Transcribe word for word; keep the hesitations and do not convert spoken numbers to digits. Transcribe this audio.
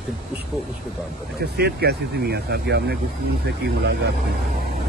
उसको उस पर काम करना। अच्छा, सेहत कैसी थी मियाँ साहब की? आपने गुफ्तगू से की, मुलाकात की?